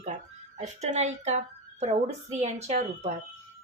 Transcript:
अष्टनायिका प्रौढ स्त्रियांच्या रूपात.